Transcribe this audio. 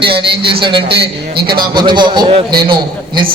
ఆయన ఏం చేశాడంటే, ఇంకా నాకు వద్దు బాబు, నేను.